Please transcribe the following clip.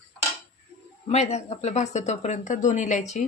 मैदा आपलं भाजतो तोपर्यंत 2 इलायची.